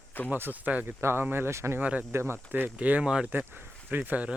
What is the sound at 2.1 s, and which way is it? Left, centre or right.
Speech, right.